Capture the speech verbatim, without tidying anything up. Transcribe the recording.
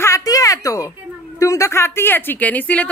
खाती है तो तुम तो खाती है चिकन, इसीलिए।